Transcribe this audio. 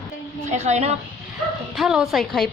ใส่ไข่นะครับ ถ้าเราใส่ไข่